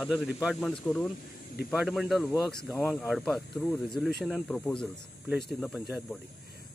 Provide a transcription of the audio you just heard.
Other departments करून departmental works गांवांक हाडपाक through resolution and proposals placed in the panchayat body.